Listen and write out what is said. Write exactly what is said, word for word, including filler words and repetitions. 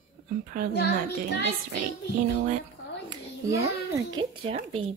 I'm probably not doing this right. You know what? Yeah, good job, baby.